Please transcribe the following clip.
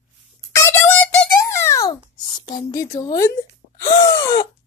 I know what to do! Spend it on?